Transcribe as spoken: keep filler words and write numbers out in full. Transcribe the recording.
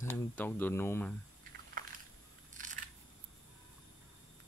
Time dog don't know mah.